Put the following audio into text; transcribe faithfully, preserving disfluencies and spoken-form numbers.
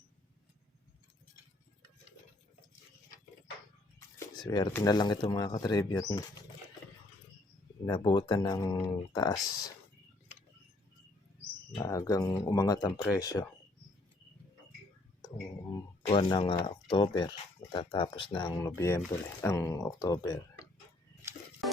Swerte na lang ito mga katribya at inabutan ng taas. Maagang umangat ang presyo. Itong buwan ng uh, October, matatapos na ang Nobyembre, ang October.